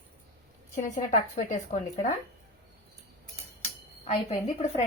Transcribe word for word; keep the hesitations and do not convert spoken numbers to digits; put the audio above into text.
చిన్న చిన్న టక్స్ పెట్టేసుకోండి. ఇక్కడ అయిపోయింది. ఇప్పుడు ఫ్రంట్.